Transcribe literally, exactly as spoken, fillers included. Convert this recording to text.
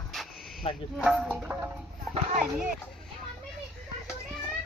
લાગી.